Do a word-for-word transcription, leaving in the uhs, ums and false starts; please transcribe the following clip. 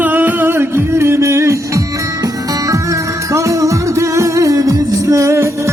Girmiş dağlar denizler.